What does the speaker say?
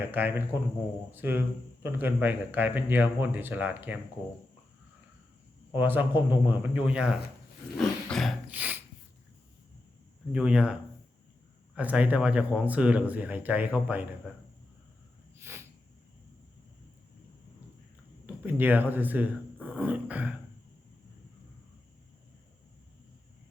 ก็กลายเป็นคนโง่ ซื่อจนเกินไปก็กลายเป็นเหยื่อของคนที่ฉลาดแกมโกง เพราะว่าสังคมทุกมื้อมันอยู่ยาก มันอยู่ยาก อาศัยแต่ว่าเจ้าของซื่อแล้วก็สิให้ใจเขาไปน่ะ ก็ตกเป็นเหยื่อเขาซื่อๆ